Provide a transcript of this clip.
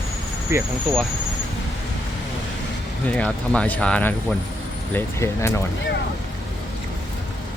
เปียกทั้งตัว นี่ครับถ้ามาช้านะทุกคน เละเทะแน่นอน